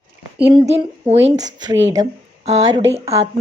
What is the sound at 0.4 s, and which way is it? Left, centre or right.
Speech, right.